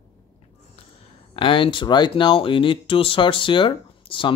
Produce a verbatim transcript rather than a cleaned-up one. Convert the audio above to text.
And right now you need to search here some.